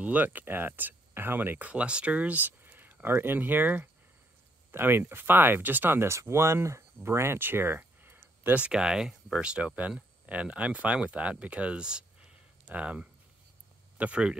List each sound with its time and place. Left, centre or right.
0.0 s speech: right
8.5 s speech: centre